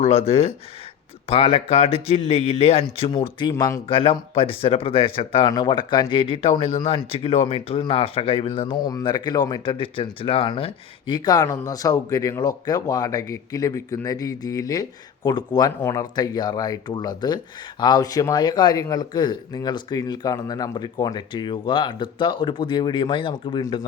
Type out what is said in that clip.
ഉള്ളത് പാലക്കാട് ജില്ലയിലെ അഞ്ചുമൂർത്തി മംഗലം പരിസര പ്രദേശത്താണ്. വടക്കാഞ്ചേരി ടൗണിൽ നിന്ന് 5 കിലോമീറ്റർ, നാഷണൽ ഹൈവേയിൽ നിന്ന് 1.5 കിലോമീറ്റർ ഡിസ്റ്റൻസിലാണ്. ഈ കാണുന്ന സൗകര്യങ്ങളൊക്കെ വാടകയ്ക്ക് ലഭിക്കുന്ന രീതിയിൽ കൊടുക്കുവാൻ ഓണർ തയ്യാറായിട്ടുള്ളത്. ആവശ്യമായ കാര്യങ്ങൾക്ക് നിങ്ങൾ സ്ക്രീനിൽ കാണുന്ന നമ്പറിൽ കോൺടാക്റ്റ് ചെയ്യുക. അടുത്ത ഒരു പുതിയ വീഡിയോയുമായി നമുക്ക് വീണ്ടും.